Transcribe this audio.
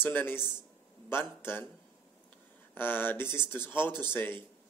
Sundanese Banten. This is how to say.